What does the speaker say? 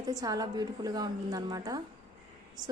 అయితే చాలా బ్యూటిఫుల్గా ఉంటుందన్నమాట. సో.